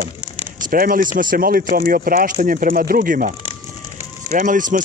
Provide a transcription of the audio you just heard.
Spremali smo se molitvom i opraštanjem prema drugima. Spremali smo